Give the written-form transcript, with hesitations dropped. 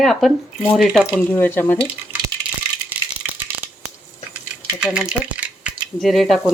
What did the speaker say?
आपण मोहरी टाकून घेऊ याच्यामध्ये. त्याच्यानंतर जिरे टाकून.